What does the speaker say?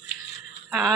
আর।